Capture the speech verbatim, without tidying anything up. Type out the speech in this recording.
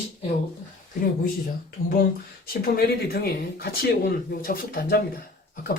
요 그림에 보이시죠? 동봉 신품 엘이디 등에 같이 온 요 접속 단자입니다. 아까.